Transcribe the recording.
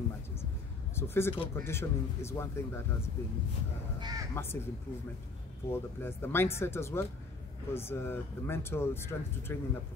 Matches. So physical conditioning is one thing that has been a massive improvement for all the players. The mindset as well, because the mental strength to train in a